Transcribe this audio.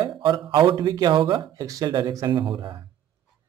और आउट भी क्या होगा, एक्सियल डायरेक्शन में हो रहा है।